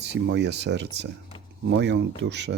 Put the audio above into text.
Moje serce, moją duszę.